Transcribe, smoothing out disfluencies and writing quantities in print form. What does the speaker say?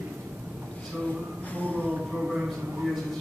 So overall programs of the VSS.